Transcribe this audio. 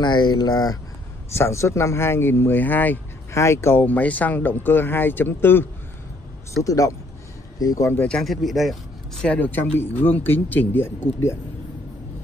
Này là sản xuất năm 2012, hai cầu, máy xăng, động cơ 2.4, số tự động. Thì còn về trang thiết bị đây, xe được trang bị gương kính chỉnh điện, cụp điện.